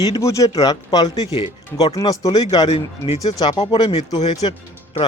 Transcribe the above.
ইট বোঝাই ট্রাক পাল্টি খেয়ে ঘটনাস্থলেই গাড়ির নিচে চাপা পড়ে মৃত্যু হয়েছে ট্রাক।